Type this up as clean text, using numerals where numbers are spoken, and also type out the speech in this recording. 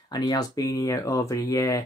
And he has been here over a year.